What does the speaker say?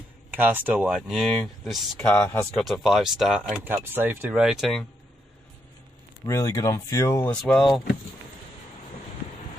Car still like new. This car has got a 5-star ANCAP safety rating. Really good on fuel as well.